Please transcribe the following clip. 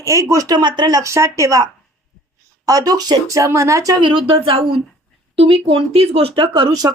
एक गोष्ट मात्र लक्षात ठेवा, अधोक्षजच्या मनाच्या विरुद्ध जाऊन तुम्ही कोणतीच गोष्ट करू शकत.